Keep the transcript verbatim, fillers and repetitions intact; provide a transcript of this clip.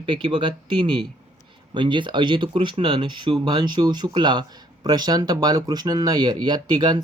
पैकी बघा तिन्ही म्हणजेच अजित कृष्णन, शुभांशु शुक्ला, प्रशांत बालकृष्णन नायर या तिघांचा.